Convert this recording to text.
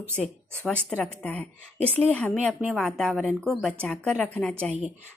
से स्वस्थ रखता है। इसलिए हमें अपने वातावरण को बचाकर रखना चाहिए।